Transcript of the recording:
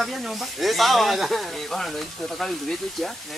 Buya nyomba. Eh, sawa. Eh, bono totokora ebinto biaito chia.